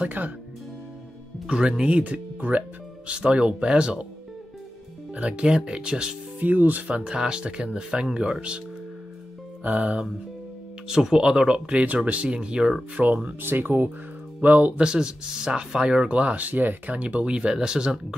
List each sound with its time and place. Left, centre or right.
0.2 s speech: right
1.5 s speech: right
2.0 s speech: right
5.1 s speech: right
6.4 s speech: right
7.1 s speech: right
9.6 s music: right
10.9 s speech: centre
11.8 s speech: right
13.4 s speech: right
14.4 s speech: right
14.8 s speech: right
16.1 s speech: right
17.2 s speech: right